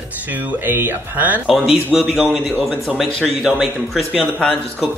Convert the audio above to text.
To a pan. Oh, and these will be going in the oven, so make sure you don't make them crispy on the pan, just cook